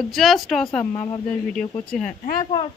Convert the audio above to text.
Just awesome. মা ভাবছে আমি ভিডিও করছি। হ্যাঁ হ্যাঁ কর।